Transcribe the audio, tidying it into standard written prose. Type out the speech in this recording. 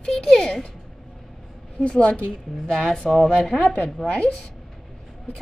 If he did, he's lucky that's all that happened, right?